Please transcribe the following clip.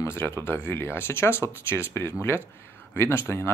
Мы зря туда ввели. А сейчас вот через призму лет видно, что не надо.